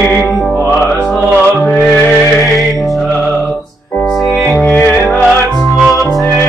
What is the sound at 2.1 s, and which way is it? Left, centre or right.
Music, centre.